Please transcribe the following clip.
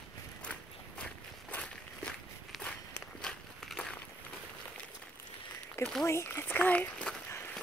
Good boy, let's go.